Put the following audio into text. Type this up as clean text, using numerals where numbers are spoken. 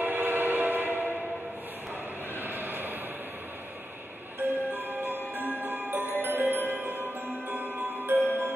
(no speech)